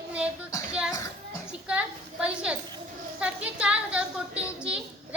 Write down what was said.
नेतृत्व शिखर परिषद साठी 4,000 कोटींची.